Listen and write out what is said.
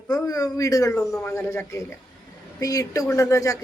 ഇപ്പോൾ വീടുകളിലൊന്നും അങ്ങനെ ചക്കയില്ല. ഇപ്പം ഈ ഇട്ട് കൊണ്ടുവന്ന ചക്ക.